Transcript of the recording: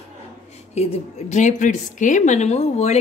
ఇది డ్రై ఫ్రూట్స్కి మనము.